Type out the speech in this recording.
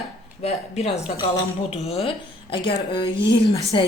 Və biraz da qalan budur. Əgər yeyilməsəydi.